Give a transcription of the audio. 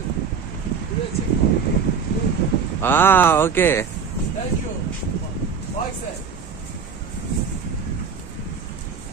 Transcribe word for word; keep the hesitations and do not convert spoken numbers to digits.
Ah, okay. Thank you. Bye.